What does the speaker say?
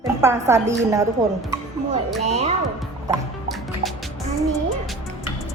เป็นปลาซาดีนนะคะทุกคน หมดแล้ว จ้ะ อันนี้